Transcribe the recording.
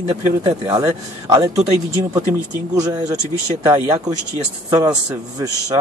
Inne priorytety, ale tutaj widzimy po tym liftingu, że rzeczywiście ta jakość jest coraz wyższa.